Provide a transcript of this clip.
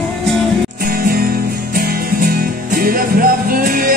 Ile prawdy.